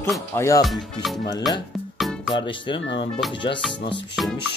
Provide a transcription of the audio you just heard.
Ayağı büyük bir ihtimalle. Bu kardeşlerim, hemen bakacağız nasıl bir şeymiş.